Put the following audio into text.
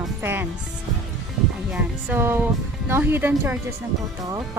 Fence. Ayan. So, no hidden charges na po to.